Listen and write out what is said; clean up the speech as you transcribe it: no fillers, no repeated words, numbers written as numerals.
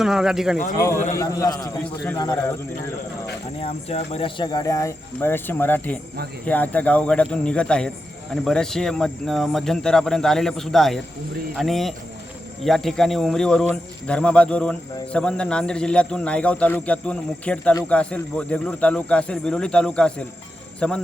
या ठिकाणी. आम्ही याच ठिकाणी बसून राहणार आहोत आणि आमच्या बऱ्याचशा गाड्या आहे, बऱ्याचशे मराठे हे आता गावगाड्यातून निघत आहेत आणि बरेचसे मध्यंतरापर्यंत आलेले सुद्धा आहेत. आणि या ठिकाणी उमरीवरून, धर्माबादवरून, संबंध नांदेड जिल्ह्यातून, नायगाव तालुक्यातून, मुखेड तालुका असेल, देगलूर तालुका असेल, बिलोली तालुका असेल, संबंध.